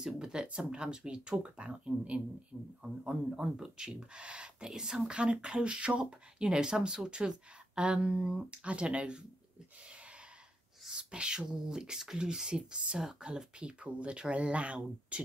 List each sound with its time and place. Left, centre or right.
0.0 s speech: centre
10.9 s speech: centre